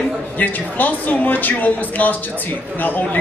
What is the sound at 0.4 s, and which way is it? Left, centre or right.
Speech, left.